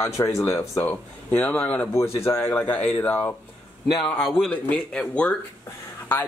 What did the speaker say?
Entrees left, so, you know, I'm not gonna bullshit y'all, act like I ate it all. Now, I will admit, at work, I